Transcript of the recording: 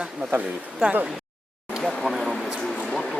Наталія Вікторівна, Так. Як вони роблять свою роботу?